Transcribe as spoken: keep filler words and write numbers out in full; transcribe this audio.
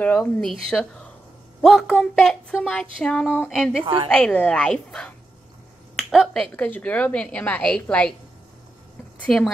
Girl Neisha. Welcome back to my channel, and this is a life update because your girl been M I A for like ten months.